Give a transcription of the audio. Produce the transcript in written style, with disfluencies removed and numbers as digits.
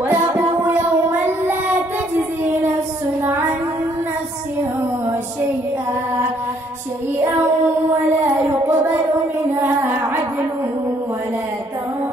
واتقوا يوما لا تجزي نفس عن نفس شيئا ولا يقبل منها عدل ولا.